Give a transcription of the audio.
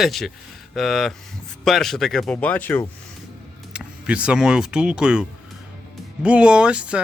Речі, вперше таке побачив під самою втулкою. Було ось це.